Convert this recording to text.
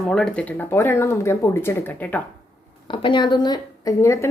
എടുത്തിട്ടുണ്ട്. അപ്പോൾ ഒരെണ്ണം നമുക്ക് ഞാൻ പൊടിച്ചെടുക്കട്ടെ കേട്ടോ. അപ്പം ഞാനതൊന്ന് ഇങ്ങനെ തന്നെ.